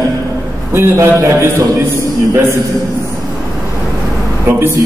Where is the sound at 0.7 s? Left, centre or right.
Right.